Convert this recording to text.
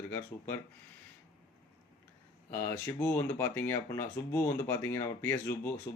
இருக்கார், சூப்பர். ஷிபு வந்து பார்த்தீங்க அப்படின்னா, சுப்பு வந்து பார்த்தீங்கன்னா, பிஎஸ்.